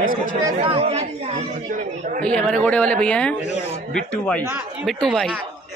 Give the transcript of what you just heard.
तो ये हमारे घोड़े वाले भैया हैं बिट्टू भाई। बिट्टू भाई।